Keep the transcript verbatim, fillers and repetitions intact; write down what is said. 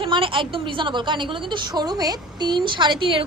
মানে একদম রিজনেবল, কারণ এগুলো কিন্তু শোরুমে তিন সাড়ে তিন এরকম।